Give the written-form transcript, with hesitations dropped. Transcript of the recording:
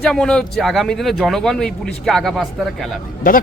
যা মনে হচ্ছে আগামী দিনে জনগণ এই পুলিশকে আগা পাস্তারা খেলাবে। দাদা।